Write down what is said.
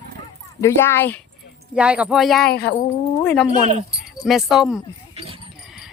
เดี๋ยวยาย ยายกับพ่อยายค่ะอุ้ยน้ำมนต์แม่ส้ม